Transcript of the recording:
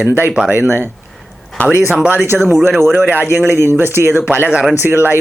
എന്തായി പറയുന്നത്? അവർ ഈ സമ്പാദിച്ചത് മുഴുവൻ ഓരോ രാജ്യങ്ങളിൽ ഇൻവെസ്റ്റ് ചെയ്ത് പല കറൻസികളിലായി.